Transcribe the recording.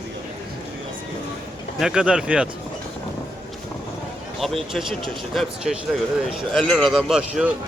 Ne kadar fiyat? Abi çeşit çeşit, hepsi çeşide göre değişiyor. 50 liradan başlıyor.